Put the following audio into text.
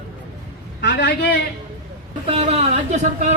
ಹಾಗಾಗಿ ರಾಜ್ಯ ಸರ್ಕಾರ.